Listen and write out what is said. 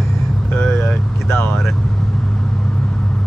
Ai, ai, que da hora.